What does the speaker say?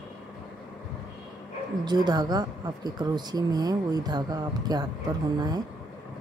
जो धागा आपके क्रोशिये में है वही धागा आपके हाथ पर होना है।